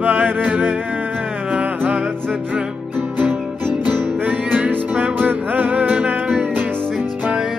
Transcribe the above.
Divided and our hearts adrift. The years spent with her, now he seeks my.